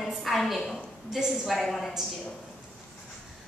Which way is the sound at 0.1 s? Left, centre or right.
Centre.